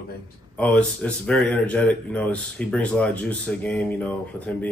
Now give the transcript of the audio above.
Oh, it's very energetic. You know, he brings a lot of juice to the game, you know, with him being